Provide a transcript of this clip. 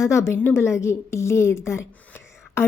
ಸದಾ ಬೆನ್ನೆಲುಬಾಗಿ ಇಲ್ಲಿಯೇ ಇದ್ದಾರೆ.